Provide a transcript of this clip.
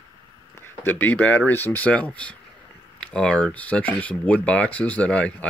The bee batteries themselves are essentially some wood boxes that I